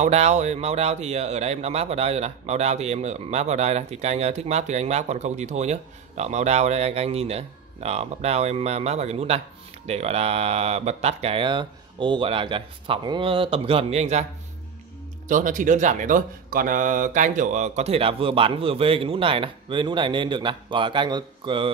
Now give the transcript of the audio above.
Mau đao thì ở đây em đã map vào đây rồi này. Mau đao thì em map vào đây này, thì các anh thích map thì anh map, còn không thì thôi nhé. Đó, mau đao ở đây anh nhìn đấy. Đó, map đao em map vào cái nút này để gọi là bật tắt cái ô gọi là cái phóng tầm gần đi anh ra. Thôi nó chỉ đơn giản thế thôi. Còn các anh kiểu có thể là vừa bắn vừa vê cái nút này này, vê nút này lên được này, hoặc là các anh có.